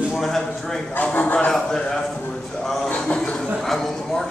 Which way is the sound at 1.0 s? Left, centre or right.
Left.